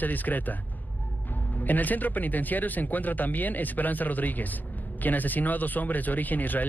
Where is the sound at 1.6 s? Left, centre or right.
Left.